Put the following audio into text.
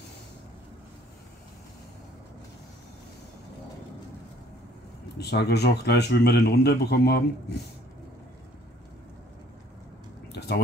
Ich sage euch auch gleich, wie wir den runterbekommen haben. Das dauert.